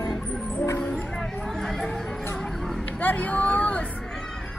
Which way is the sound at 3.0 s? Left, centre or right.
Left.